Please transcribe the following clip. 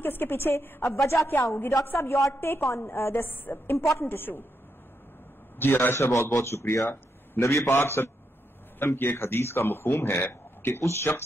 कि उसके पीछे वजह क्या होगी। डॉक्टर साहब, your take on this important issue. जी आयशा, बहुत बहुत शुक्रिया। नबी पाक की एक हदीस का मफहूम है कि उस शख्स।